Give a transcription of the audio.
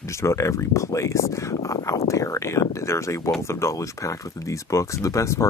Just about every place out there, and there's a wealth of knowledge packed within these books. And the best part